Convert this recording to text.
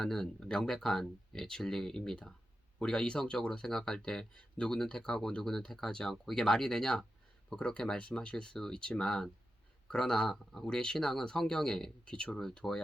명백한 진리입니다. 우리가 이성적으로 생각할 때 누구는 택하고 누구는 택하지 않고 이게 말이 되냐? 뭐 그렇게 말씀하실 수 있지만, 그러나 우리의 신앙은 성경에 기초를 두어야